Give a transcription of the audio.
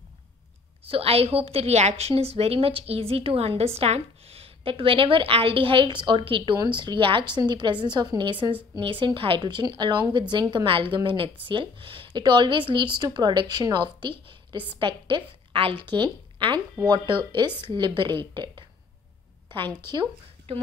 So I hope the reaction is very much easy to understand, that whenever aldehydes or ketones reacts in the presence of nascent hydrogen along with zinc amalgam and HCl, it always leads to production of the respective alkane and water is liberated. Thank you.